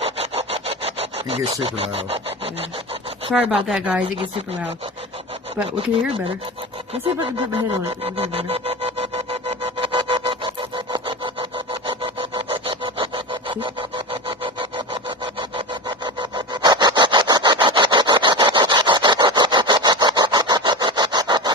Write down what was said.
It gets super loud. Yeah. Sorry about that, guys. It gets super loud. But we can hear it better. Let's see if I can put my head on it. We can hear better. See?